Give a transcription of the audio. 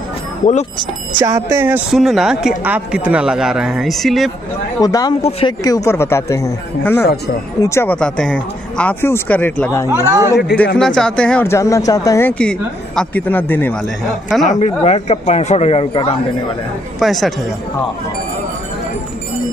वो लोग चाहते हैं सुनना कि आप कितना लगा रहे हैं, इसीलिए वो दाम को फेंक के ऊपर बताते हैं, है ना? अच्छा। ऊंचा बताते हैं, आप ही उसका रेट लगाएंगे। वो लोग देखना चाहते हैं और जानना चाहते हैं कि आप कितना देने वाले हैं, है ना? हम इस भैंस का 65,000 रुपया दाम देने वाले हैं। 65,000। हाँ।